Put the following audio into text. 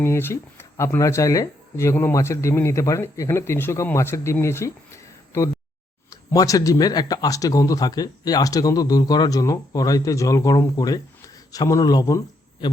নিয়েছি। আপনারা চাইলে যে কোনো মাছের ডিমই নিতে পারেন। এখানে 300 গ্রাম মাছের ডিম নিয়েছি। তো মাছের ডিমের একটা আষ্টে গন্ধ থাকে, এই আষ্টে গন্ধ দূর করার জন্য কড়াইতে জল গরম করে সামান্য লবণ।